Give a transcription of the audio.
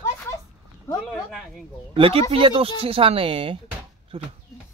Wes wes. Iki lho enak iki engko. Lha iki piye terus sisane? Sudah.